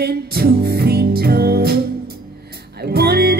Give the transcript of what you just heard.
2 feet tall. I wanted.